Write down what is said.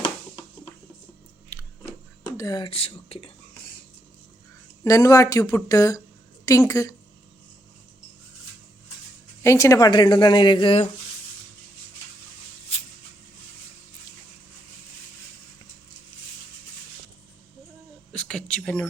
That's okay. Then what you put? Think. ಎಂಚಿನ ಪಾಡ್ರೆಂಡು ನನಗೆ? Sketch pen.